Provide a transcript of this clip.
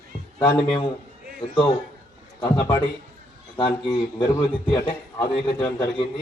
దాన్ని మేము ఎంతో కష్టపడి దానికి మెరుగులు దిద్ది అంటే ఆధునీకరించడం జరిగింది.